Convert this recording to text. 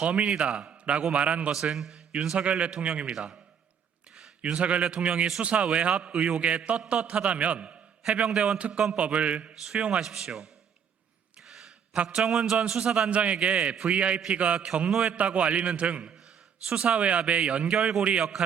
범인이다 라고 말한 것은 윤석열 대통령입니다. 윤석열 대통령이 수사 외압 의혹에 떳떳하다면 해병대원 특검법을 수용하십시오. 박정훈 전 수사단장에게 VIP가 격노했다고 알리는 등 수사 외압의 연결고리 역할을